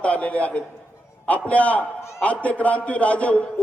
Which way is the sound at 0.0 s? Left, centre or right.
Left.